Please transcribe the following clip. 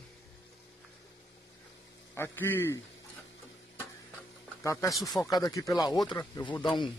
Aqui tá até sufocado aqui pela outra. Eu vou dar um